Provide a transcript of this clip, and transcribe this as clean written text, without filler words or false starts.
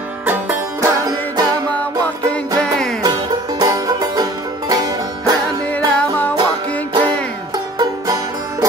Hand me down my walking cane. Hand me down my walking cane.